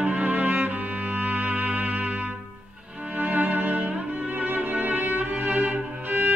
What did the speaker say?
(no speech)